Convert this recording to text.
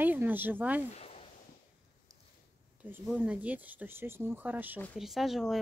Она живая. То есть будем надеяться, что все с ним хорошо. Пересаживала.